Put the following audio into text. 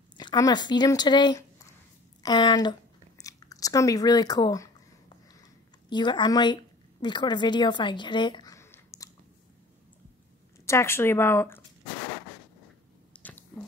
I'm gonna feed him today, and it's gonna be really cool. I might record a video if I get it. It's actually about